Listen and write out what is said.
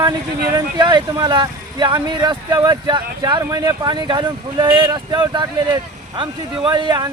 पाण्याची विनंती आहे तुम्हाला की आम्ही रस्त्यावर 4 महिने पाणी घालून फुलं हे रस्त्यावर टाकलेले आहेत. आमची दिवाळी.